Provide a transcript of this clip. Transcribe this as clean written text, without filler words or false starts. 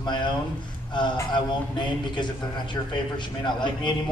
My own. I won't name because if they're not your favorites, you may not like me anymore.